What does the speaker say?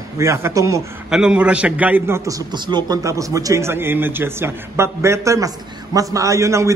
Yeah, katong mo ano mura siya guide, no, tuslok-tuslokon tapos mo change ang images niya. But better mas maayo nang with.